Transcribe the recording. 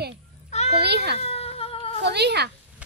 Cobija. Cobija.